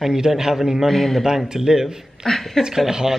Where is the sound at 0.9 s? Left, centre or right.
Centre.